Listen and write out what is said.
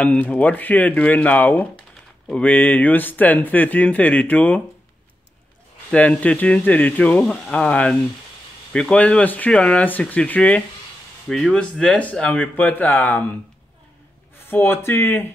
And what we are doing now, we use 10 13 32, 10 13 32, and because it was 363, we use this and we put 40.